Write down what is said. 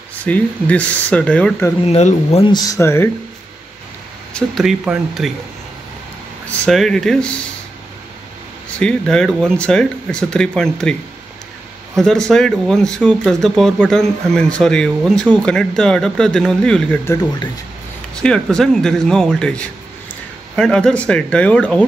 See this diode terminal one side, it's a 3.3. Side it is, see diode one side it's a 3.3. Other side, once you press the power button, I mean sorry, once you connect the adapter, then only you will get that voltage. See, at present there is no voltage. And other side diode out.